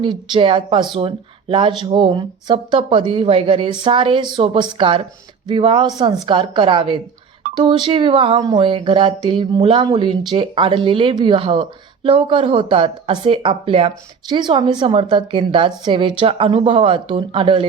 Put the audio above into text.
निश्चयापासून लाजहोम, सप्तपदी वगैरे सारे सोपस्कार, विवाह संस्कार करावेत. तुळशी विवाहामुळे घरातील मुलामुलींचे अडलेले विवाह लवकर होतात, असे आपल्या श्री स्वामी समर्थ केंद्रात सेवेच्या अनुभवातून आढळले.